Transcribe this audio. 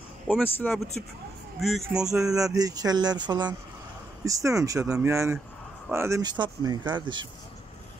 O mesela bu tip büyük mozoleler, heykeller falan istememiş adam yani. Bana demiş tapmayın kardeşim.